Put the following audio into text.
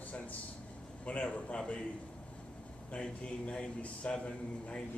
Since whenever, probably 1997,